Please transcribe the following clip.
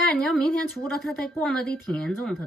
你要明天出来，他得逛的得挺严重，他。